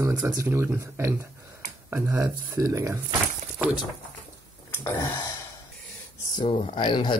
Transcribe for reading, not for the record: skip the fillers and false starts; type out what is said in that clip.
25 Minuten, 1,5 Füllmenge. Gut. So, 1,5.